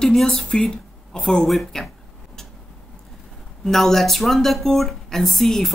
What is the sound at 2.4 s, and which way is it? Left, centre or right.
Tick-tock, centre.